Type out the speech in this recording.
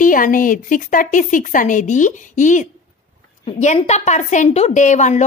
636 అనేది ఈ ఎంత పర్సెంట్ డే 1లో.